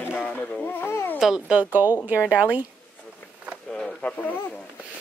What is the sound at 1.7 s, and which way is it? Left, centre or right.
Speech, right.